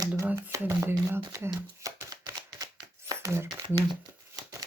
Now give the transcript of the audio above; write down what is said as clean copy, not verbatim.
29 серпня.